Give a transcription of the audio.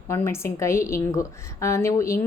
ಒಣಮೆಣ್ಸಿನ್ಕಾಯಿ, ಇಂಗು. ನೀವು ಇಂಗು.